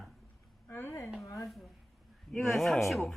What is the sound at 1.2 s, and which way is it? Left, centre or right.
Speech, left.